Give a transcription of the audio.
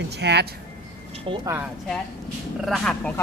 แชท โชว์แชทรหัสของเขา